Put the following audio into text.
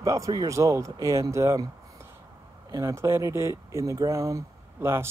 About 3 years old, and I planted it in the ground last